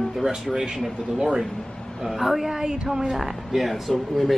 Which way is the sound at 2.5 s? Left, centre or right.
Centre.